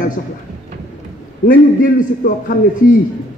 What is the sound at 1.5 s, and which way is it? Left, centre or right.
A woman's voice, left.